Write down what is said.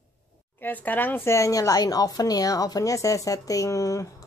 Oke, sekarang saya nyalain oven ya. Ovennya saya setting.